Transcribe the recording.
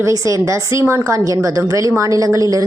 சேர்ந்த சீமான் கான் என்பதும் வெளிமாநிலங்களில்.